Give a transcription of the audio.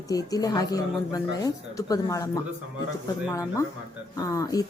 ಐತಿ ಇಲ್ಲಿ. ಹಾಗೆ ಇಲ್ಲಿ ಮುಂದೆ ಬಂದಮೇಲೆ ತುಪ್ಪದ ಮಾಳಮ್ಮ. ಈ ತುಪ್ಪದ ಮಾಳಮ್ಮ ಈ.